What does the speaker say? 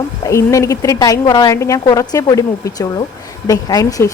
ഇന്ന് എനിക്ക് ഇത്തിരി ടൈം കുറവായതുകൊണ്ട് ഞാൻ കുറച്ചേ പൊടി മൂപ്പിച്ചുള്ളൂ. അതിന് ശേഷം.